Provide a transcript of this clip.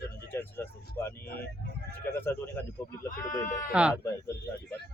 होण्याचे चान्सेस असतात. आणि चिक्या कसा दोन्ही खांदी पब्लिकला फिट बैल आहे, आत बाहेर करत नाही अजिबात.